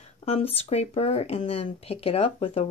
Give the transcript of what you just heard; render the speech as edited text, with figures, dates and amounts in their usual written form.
scraper and then pick it up with a